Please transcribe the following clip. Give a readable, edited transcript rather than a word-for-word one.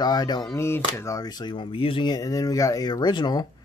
I don't need because obviously you won't be using it. And then we got a original.